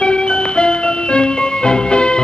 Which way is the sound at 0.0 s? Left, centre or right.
Left.